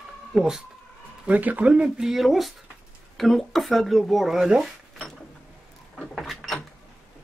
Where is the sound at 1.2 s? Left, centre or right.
Right.